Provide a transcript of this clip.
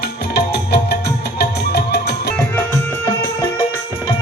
(no speech)